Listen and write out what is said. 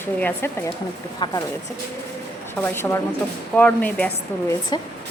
হয়ে গেছে, তাই এখন একটু ফাঁকা রয়েছে। সবাই সবার মতো কর্মে ব্যস্ত রয়েছে।